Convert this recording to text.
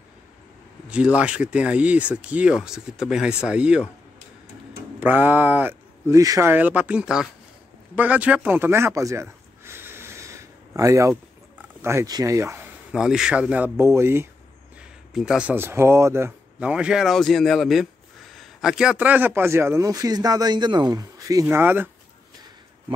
De elástico que tem aí, isso aqui, ó. Isso aqui também vai sair, ó. Pra lixar ela, pra pintar. Depois ela estiver pronta, né, rapaziada? Aí, ó, a carretinha aí, ó. Dá uma lixada nela boa aí. Pintar essas rodas. Dá uma geralzinha nela mesmo. Aqui atrás, rapaziada, não fiz nada ainda não. Fiz nada.